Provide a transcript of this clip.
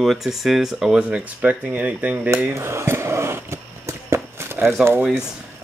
What this is. I wasn't expecting anything, Dave. As always.